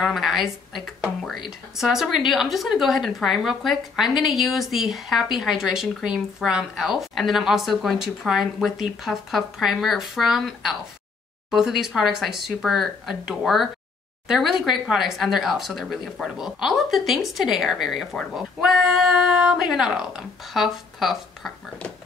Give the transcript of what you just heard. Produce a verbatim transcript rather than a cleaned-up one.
On my eyes, like I'm worried. So that's what we're gonna do. I'm just gonna go ahead and prime real quick. I'm gonna use the Happy Hydration Cream from e l f, and then I'm also going to prime with the Puff Puff Primer from e l f. Both of these products I super adore. They're really great products and they're e l f, so they're really affordable. All of the things today are very affordable. Well, maybe not all of them. Puff Puff Primer.